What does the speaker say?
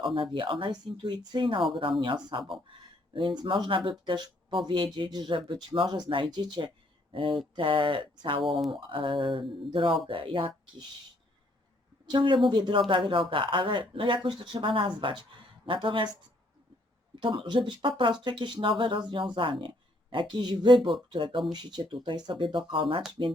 Ona wie, ona jest intuicyjną ogromnie osobą, więc można by też powiedzieć, że być może znajdziecie tę całą drogę, jakiś, ciągle mówię droga, droga, ale no jakoś to trzeba nazwać. Natomiast to może być po prostu jakieś nowe rozwiązanie, jakiś wybór, którego musicie tutaj sobie dokonać.